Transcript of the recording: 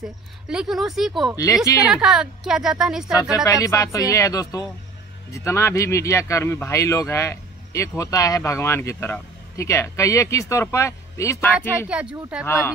लेकिन उसी को इस तरह का किया जाता है। इस तरह सबसे पहली बात तो ये है दोस्तों, जितना भी मीडिया कर्मी भाई लोग है, एक होता है भगवान की तरफ, ठीक है, कहिए किस तौर पर तो इस है क्या झूठ है, हाँ।